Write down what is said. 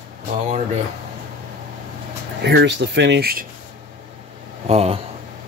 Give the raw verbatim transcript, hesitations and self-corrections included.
I wanted to, here's the finished uh,